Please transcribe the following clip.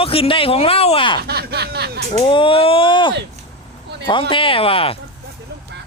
ขึ้นได้ของเราอ่ะ โอ้ ของแท้ว่ะ